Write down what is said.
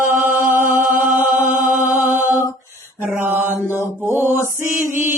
Рано посивів.